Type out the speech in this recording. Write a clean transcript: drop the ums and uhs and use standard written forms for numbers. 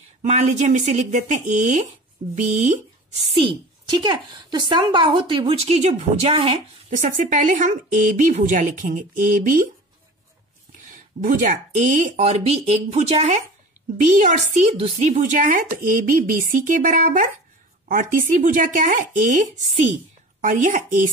मान लीजिए हम इसे लिख देते हैं A B C, ठीक है। तो समबाहु त्रिभुज की जो भुजा है, तो सबसे पहले हम ए बी भुजा लिखेंगे। ए बी भुजा, ए और बी एक भुजा है, बी और सी दूसरी भुजा है, तो A B B C के बराबर, और तीसरी भुजा क्या है, ए सी, और यह ए।